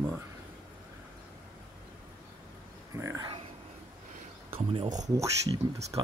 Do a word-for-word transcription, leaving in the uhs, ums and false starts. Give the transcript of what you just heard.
Naja, kann man ja auch hochschieben, das